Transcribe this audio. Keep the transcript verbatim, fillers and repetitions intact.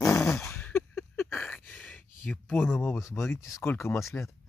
Япона, мама, смотрите, сколько маслят.